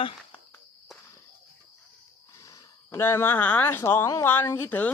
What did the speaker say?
ได้มาหา2 วันคิดถึง